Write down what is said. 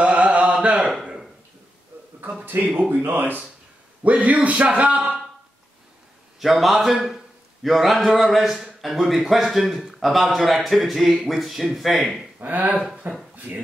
No. A cup of tea would be nice. Will you shut up? Joe Martin, you're under arrest and will be questioned about your activity with Sinn Féin. Well, if you